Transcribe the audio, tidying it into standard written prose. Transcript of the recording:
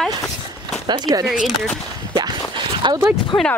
That's good. He's very injured. Yeah. I would like to point out